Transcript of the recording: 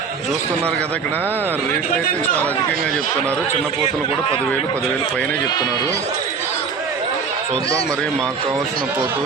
చూస్తున్నారు కదా, ఇక్కడ రేట్లు అయితే చాలా అధికంగా చెప్తున్నారు. చిన్న పోతులు కూడా 10,000 10,000 పైనే చెప్తున్నారు. చూద్దాం మరి మాకు కావాల్సిన పోతు.